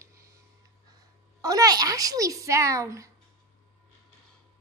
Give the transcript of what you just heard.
Oh, and I actually found.